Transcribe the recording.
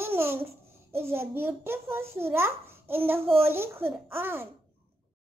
Meanings is a beautiful surah in the Holy Quran.